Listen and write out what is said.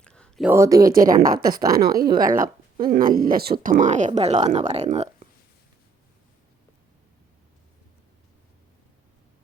ലോകത്ത് വെച്ച് രണ്ടാമത്തെ സ്ഥാനം ഈ വെള്ളം, നല്ല ശുദ്ധമായ വെള്ളമാണെന്നാണ് പറയുന്നത്.